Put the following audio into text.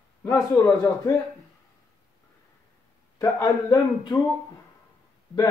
Nasıl olacaktı? Teallemtu.